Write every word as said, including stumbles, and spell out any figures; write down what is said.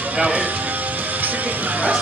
Now,